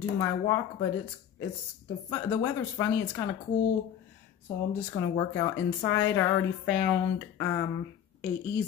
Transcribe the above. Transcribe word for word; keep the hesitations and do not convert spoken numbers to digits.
Do my walk, but it's it's the the weather's funny. It's kind of cool, so I'm just gonna work out inside. I already found um, a easy.